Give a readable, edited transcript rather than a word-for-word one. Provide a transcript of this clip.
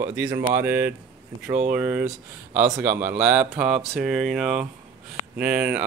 These are modded controllers. I also got my laptops here, you know. And then